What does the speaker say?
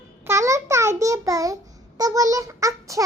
কালো একটা আইডিয়া পায়, তো বলে আচ্ছা।